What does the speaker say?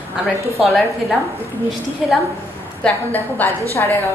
আমরা একটু ফলার খেলাম, একটু মিষ্টি খেলাম। তো এখন দেখো বাজে 11:30।